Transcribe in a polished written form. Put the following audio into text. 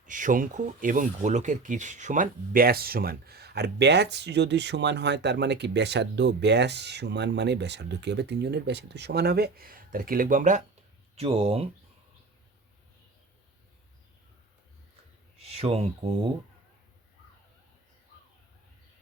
শঙ্কু এবং গোলকের কি সমান? ব্যাস সমান। আর ব্যাস যদি সমান হয় তার মানে কি ব্যাসার্ধ, ব্যাস সমান মানে ব্যাসার্ধ কী হবে? তিনজনের ব্যাসার্ধ সমান হবে। তার কি লিখবো আমরা? চোঙ, শঙ্কু।